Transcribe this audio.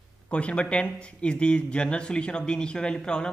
Question number 10 is the general solution of the initial value problem.